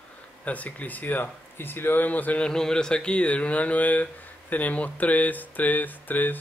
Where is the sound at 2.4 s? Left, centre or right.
Centre.